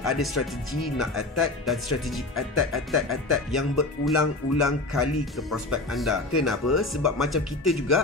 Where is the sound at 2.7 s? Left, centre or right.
Centre.